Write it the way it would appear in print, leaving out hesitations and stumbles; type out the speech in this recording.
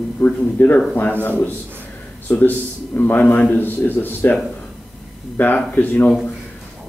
Originally did our plan, that was, so this, in my mind, is a step back, because, you know,